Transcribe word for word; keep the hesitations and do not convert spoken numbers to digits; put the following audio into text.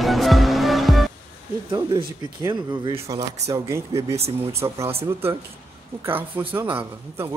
Então, desde pequeno, eu vejo falar que se alguém que bebesse muito soprasse no tanque, o carro funcionava. Então, vou